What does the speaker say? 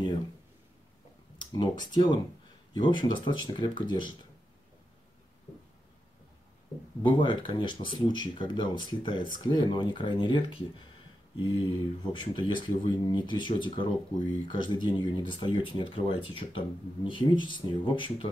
Ног с телом и, в общем, достаточно крепко держит. Бывают, конечно, случаи, когда он слетает с клея, но они крайне редкие. И, в общем-то, если вы не трясете коробку и каждый день ее не достаете, не открываете, что-то там не химичите с ней, в общем-то,